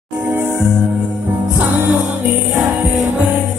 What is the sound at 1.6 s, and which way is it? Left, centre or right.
Music, right.